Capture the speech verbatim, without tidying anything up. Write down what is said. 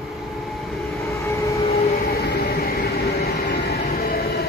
(no speech)